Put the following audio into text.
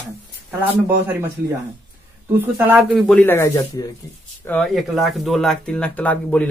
तालाब में बहुत सारी मछलियां हैं, तो उसको तालाब की भी बोली लगाई जाती है कि 1 लाख, 2 लाख, 3 लाख तालाब की बोली।